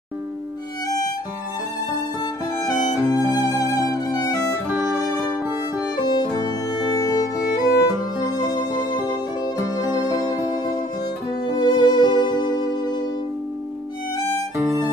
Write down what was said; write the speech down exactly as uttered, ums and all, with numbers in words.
(no speech)